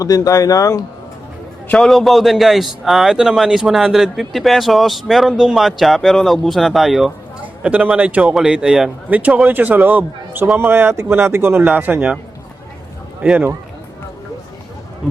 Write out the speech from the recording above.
Din tayo ng Xiaolong Bao din, guys. Ito naman is 150 pesos. Meron dong matcha pero naubusan na tayo. Ito naman ay chocolate. Ayan. May chocolate siya sa loob. So mamaya tikman natin kung anong lasa niya. Ayan oh.